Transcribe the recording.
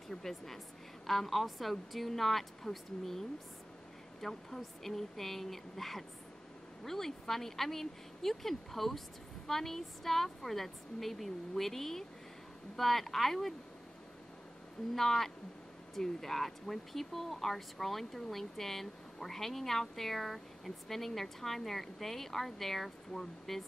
Your business. Also, do not post memes. Don't post anything that's really funny. I mean, you can post funny stuff or that's maybe witty, but I would not do that. When people are scrolling through LinkedIn or hanging out there and spending their time there, they are there for business.